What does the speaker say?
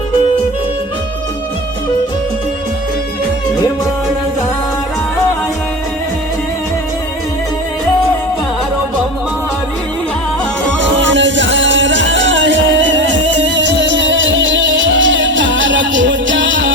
હે વણઝારા હે તારો ભમરિયા, વણઝારા હે તારા કોટા.